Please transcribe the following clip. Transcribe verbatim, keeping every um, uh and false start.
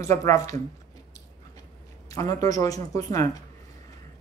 Заправки. Оно тоже очень вкусное.